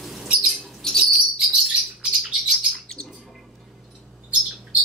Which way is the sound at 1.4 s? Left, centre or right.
Centre.